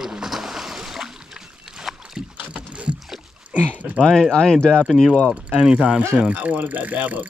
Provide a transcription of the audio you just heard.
I ain't dapping you up anytime soon. I wanted that dab up.